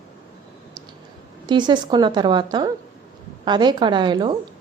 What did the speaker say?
తీసేసుకున్న తర్వాత అదే కడాయిలో